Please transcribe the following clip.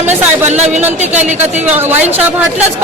आम्ही साहेबांना विनंती केली का ती वाईन शॉप हटलंच.